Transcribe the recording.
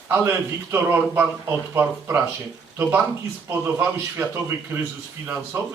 Ale Viktor Orban odparł w prasie: to banki spowodowały światowy kryzys finansowy.